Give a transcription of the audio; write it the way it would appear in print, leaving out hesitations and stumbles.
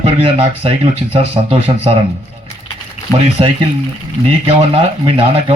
పేరు మీద నాకు సైకిల్ వచ్చింది సార్, సంతోషం సార్ అని. మరి ఈ సైకిల్ నీకేమన్నా మీ నాన్నకు?